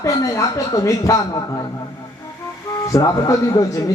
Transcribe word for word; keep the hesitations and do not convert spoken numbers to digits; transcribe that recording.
આપે નહીં, આપે તો મિથ્યા ન થાય. શ્રાપ તો દીધો છે.